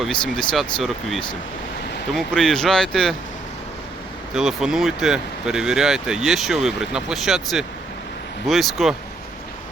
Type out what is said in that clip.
80 48. Тому приїжджайте, телефонуйте, перевіряйте. Є що вибрати. На площадці близько.